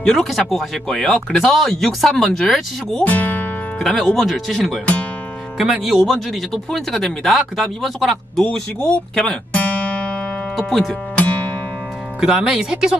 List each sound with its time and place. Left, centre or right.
0.0 s speech: centre
3.1 s speech: left
3.8 s speech: centre
5.6 s speech: centre
6.0 s speech: centre
9.5 s guitar: left
10.6 s speech: centre
11.1 s music: left
12.2 s speech: centre